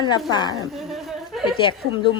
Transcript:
ละฝา ไปแจกคุ้มลุ่ม